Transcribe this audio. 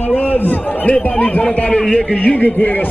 आवाज नेपाली जनताले एक युग कुरेर।